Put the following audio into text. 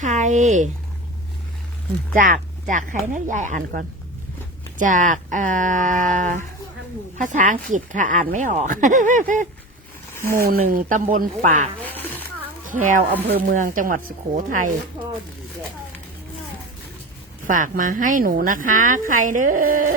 ใคร จากใครนะยายอ่านก่อน จาก ภาษาอังกฤษค่ะ อ่านไม่ออก หมู่1ตำบลปาก แควอำเภอเมืองจังหวัดสุโขทัย ฝากมาให้หนูนะคะ ใครเด้อ